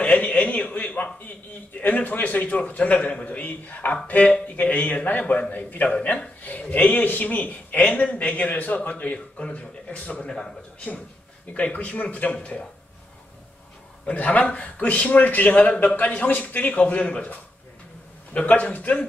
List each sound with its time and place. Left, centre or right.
0.0 s a sound: left
1.8 s a man's voice: left
5.2 s a man's voice: left
5.5 s a man's voice: left
5.9 s a man's voice: left
6.4 s a man's voice: left
10.2 s a man's voice: centre
11.5 s a man's voice: left
14.1 s a man's voice: left